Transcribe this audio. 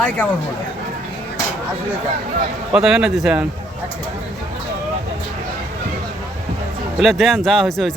কেমন হলো? কতখানি দিছেন? বলে দেন, যা হয়েছে হয়েছে।